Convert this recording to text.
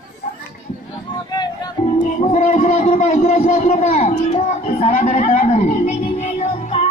Usura, usura, usura, usura, usura, usura. Taratari, taratari.